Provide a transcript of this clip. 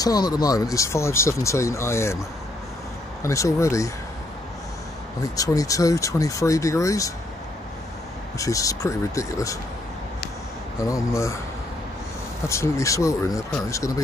Time at the moment is 5:17 AM and it's already, I think, 22, 23 degrees, which is pretty ridiculous. And I'm absolutely sweltering. Apparently it's going to be